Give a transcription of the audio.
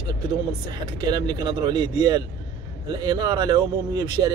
تأكدوا من صحة الكلام اللي كنهضروا عليه ديال الاناره العمومية بشارع.